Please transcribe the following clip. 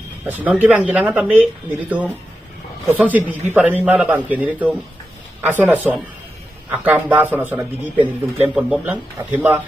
Lasi non kevangjilang tame nelitum kosonsi BJP paremi ma labang ke nelitum ason ason akam ba ason ason abidi pen nelitum klem ponbomlang. Athema.